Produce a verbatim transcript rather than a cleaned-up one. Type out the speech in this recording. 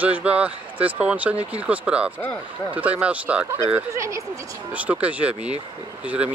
Rzeźba to jest połączenie kilku spraw. Tak, tak. Tutaj masz tak, Powiedz mi, że ja nie jestem dziecinna. Sztukę ziemi, jakieś.